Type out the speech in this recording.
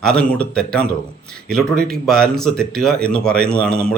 അതങ്ങോട്ട് തെറ്റാൻ തുടങ്ങും. Electrolytic balance തെറ്റുക എന്ന് പറയുന്നതാണ് നമ്മൾ